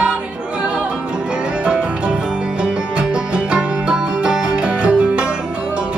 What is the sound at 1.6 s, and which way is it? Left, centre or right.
Music, centre.